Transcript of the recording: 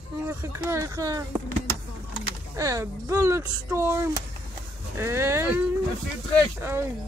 Hebben we gekregen. Bulletstorm. En FC Utrecht.